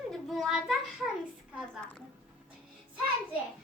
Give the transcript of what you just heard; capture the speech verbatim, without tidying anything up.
Şimdi bunlardan hangisi kazandı? Sence?